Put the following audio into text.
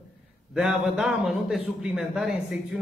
de a vă da amănunte suplimentare în secțiunea.